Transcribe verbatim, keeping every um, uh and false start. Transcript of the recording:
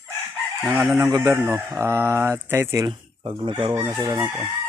Ng ano ng gobyerno, ah, title pag nagkaroon na sila ng kuwan.